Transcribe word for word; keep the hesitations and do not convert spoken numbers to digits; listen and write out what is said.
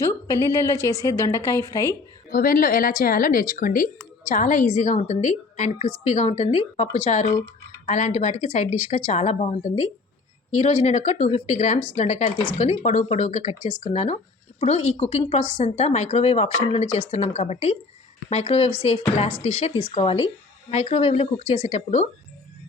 పెళ్ళిళ్ళలో చేసే దొండకాయ ఫ్రై ఓవెన్లో ఎలా చేయాలో నేర్చుకోండి. చాలా ఈజీగా ఉంటుంది అండ్ క్రిస్పీగా ఉంటుంది. పప్పుచారు అలాంటి వాటికి సైడ్ డిష్గా చాలా బాగుంటుంది. ఈరోజు నేను ఒక two fifty grams దొండకాయలు తీసుకొని పొడవు పొడవుగా కట్ చేసుకున్నాను. ఇప్పుడు ఈ కుకింగ్ ప్రాసెస్ అంతా మైక్రోవేవ్ ఆప్షన్లోనే చేస్తున్నాం కాబట్టి microwave safe glass డిషే తీసుకోవాలి. మైక్రోవేవ్లో కుక్ చేసేటప్పుడు.